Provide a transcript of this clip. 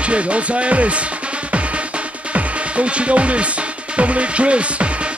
Kid, Old Ellis. Don't you know this? Double Chris.